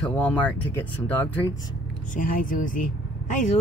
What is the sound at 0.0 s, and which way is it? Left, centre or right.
Speech, centre.